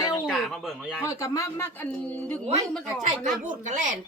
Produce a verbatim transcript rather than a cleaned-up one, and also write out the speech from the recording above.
กล้ามาเบิ่งเนาะยาย คอยกับมากมากอันดึงมือมันออก ใช่ตัวพูดกระแล่น